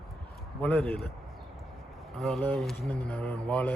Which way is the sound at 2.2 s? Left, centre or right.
Centre.